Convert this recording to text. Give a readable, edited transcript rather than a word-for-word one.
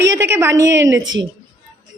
ইয়ে থেকে বানিয়ে এনেছি।